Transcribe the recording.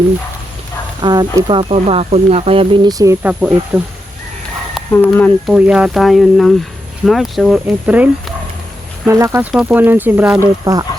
At ipapabakod nga, kaya binisita po ito. Mga month po yata yun ng March or April. Malakas pa po nun si Brother Pa.